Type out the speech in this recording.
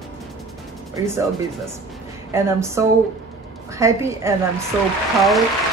Resale business. And I'm so happy and I'm so proud.